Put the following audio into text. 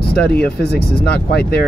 Study of physics is not quite there.